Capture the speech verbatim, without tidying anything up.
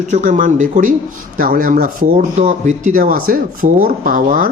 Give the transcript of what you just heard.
সূচকের মান বের করি, তাহলে আমরা ফোর ভিত্তি দেওয়া আছে ফোর পাওয়ার।